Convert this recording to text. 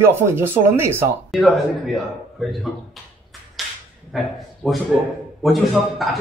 于耀峰已经受了内伤。肌肉还是可以啊，可以。哎，我就说打。